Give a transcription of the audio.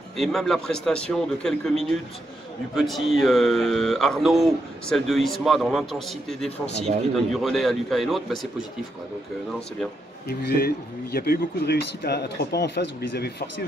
Et même la prestation de quelques minutes du petit Arnaud, celle de Isma dans l'intensité défensive qui donne du relais à Lucas et l'autre, bah, c'est positif, quoi. Donc non, c'est bien. Et il n'y a pas eu beaucoup de réussite à 3 points en face, vous les avez forcés.